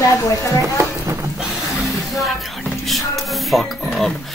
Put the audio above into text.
That boyfriend right now? Oh my god, can you shut the fuck up?